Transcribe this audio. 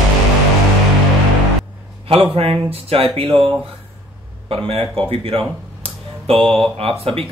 Hello friends, चाय P low, पर मैं कॉफ़ी पी रहा हूँ। तो आप सभी।